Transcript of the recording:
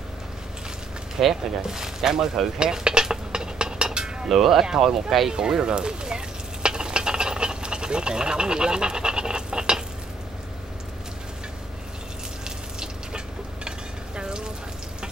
Khét rồi kìa, cái mới khử khét. Lửa ít thôi, một cây củi rồi rồi. Bếp này nó nóng dữ lắm. Trời ơi.